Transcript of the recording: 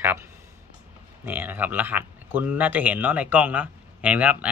ครับ เนี่ยนะครับ รหัสคุณน่าจะเห็นเนาะในกล้องเนาะเห็นไหมครับ